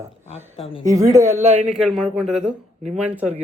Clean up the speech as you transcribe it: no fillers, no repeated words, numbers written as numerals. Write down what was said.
ಆಗ್ತಾವ್ನೆ. ಈ ವಿಡಿಯೋ ಎಲ್ಲ ಏನಕ್ಕೆ ಕೇಳಿ ಮಾಡ್ಕೊಂಡಿರೋದು? ನಿಮ್ಮನ್ಸವ್ರಿಗೆ.